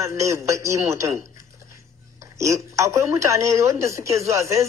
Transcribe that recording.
Ne baki mutum. Akwai mutane wanda suke zuwa sai.